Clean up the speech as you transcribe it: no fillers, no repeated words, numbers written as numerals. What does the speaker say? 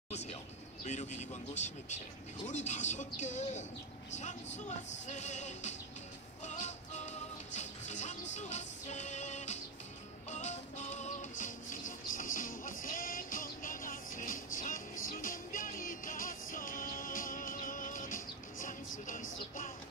보세요. 의료기기 광고 심의필. 별이 5개. 장수하세, 장수하세, 장수하세, 건강하세, 장수는 별이 다섯, 장수도 있어봐.